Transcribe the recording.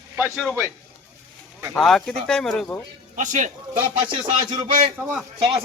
500 रुपये. हा किती टाइम आहे रे भाऊ? 500. चला, 500, 600 रुपये, सव्वा.